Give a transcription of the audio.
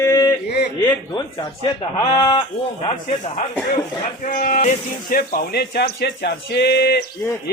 एक, दोन, 410, 410 रुपये उधार कर. 300, 375, 400.